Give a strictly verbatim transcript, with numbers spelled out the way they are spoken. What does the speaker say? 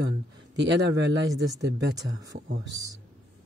The earlier we realize this, the better for us.